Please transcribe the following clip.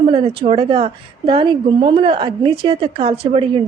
చూడగా దాని గుమ్మములు అగ్నిచేత కాల్చబడి.